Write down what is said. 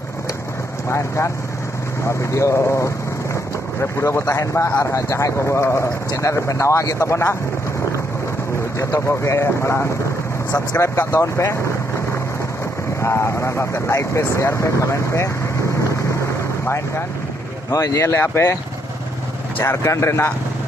ᱢᱟ ᱮᱱᱠᱷᱟᱱ ᱱᱚᱣᱟ ᱵᱷᱤᱰᱤᱭᱳ ᱨᱮ ᱯᱩᱨᱟᱹ ᱵᱚ ᱛᱟᱦᱮᱱ ᱢᱟ, ᱟᱨ ᱡᱟᱦᱟᱸᱭ ᱠᱚ ᱪᱮᱱᱮᱞ ᱨᱮᱯᱮ ᱱᱟᱣᱟ ᱜᱮ ᱛᱟᱵᱚᱱᱟ, ᱡᱚᱛᱚ ᱠᱚᱜᱮ ᱢᱟᱲᱟᱝ ᱥᱟᱵᱥᱠᱨᱟᱭᱤᱵ ᱠᱟᱜ ᱛᱟᱵᱚᱱ ᱯᱮ, ᱟᱨ ᱚᱱᱟ ᱥᱟᱶᱛᱮ ᱞᱟᱭᱤᱠ ᱯᱮ, ᱥᱮᱭᱟᱨ ᱯᱮ, ᱠᱚᱢᱮᱱᱴ ᱯᱮ᱾ ᱢᱟ ᱮᱱᱠᱷᱟᱱ ᱱᱚᱜᱼᱚᱭ ᱧᱮᱞᱮᱫᱼᱟ ᱯᱮ ᱡᱷᱟᱲᱠᱷᱚᱸᱰ ᱨᱮᱱᱟᱜ᱾